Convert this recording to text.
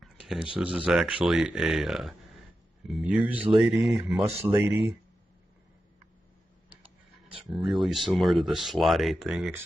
Okay, so this is actually a Muslady. It's really similar to the Slot 8 thing, except